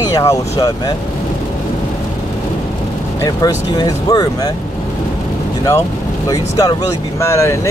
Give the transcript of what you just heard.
Yahawashi, man. And persecuting his word, man. You know? So you just gotta really be mad at a